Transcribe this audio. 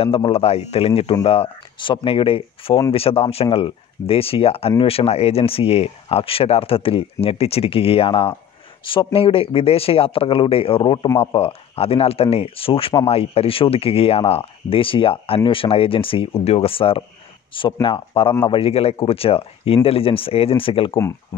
ബന്ധമുള്ളതായി തെളിഞ്ഞിട്ടുണ്ട്. സ്വപ്നയുടെ ഫോൺ വിശദാംശങ്ങൾ ദേശീയ അന്വേഷണ ഏജൻസിയെ അക്ഷരാർത്ഥത്തിൽ ഞെട്ടിച്ചിരിക്കുകയാണ്. സ്വപ്നയുടെ വിദേശയാത്രകളുടെ റൂട്ട് മാപ്പ് അതിനാൽ തന്നെ സൂക്ഷ്മമായി പരിശോധിക്കുകയാണ് ദേശീയ അന്വേഷണ ഏജൻസി ഉദ്യോഗസ്ഥർ. സ്വപ്ന പറന്ന വഴികളെക്കുറിച്ച് ഇന്റലിജൻസ് ഏജൻസികൾക്കും